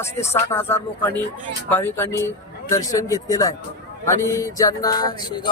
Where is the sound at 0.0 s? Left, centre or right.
Centre.